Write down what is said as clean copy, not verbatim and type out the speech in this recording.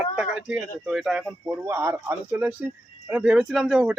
টাকায়, ঠিক আছে। তো এটা এখন পরবো। আর আমি চলে এসেছি, মানে ভেবেছিলাম যে হোটেল।